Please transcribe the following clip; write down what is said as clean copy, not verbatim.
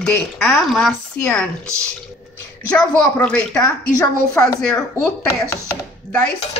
De amaciante. Já vou aproveitar e já vou fazer o teste da